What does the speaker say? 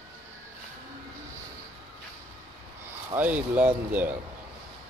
Highlander.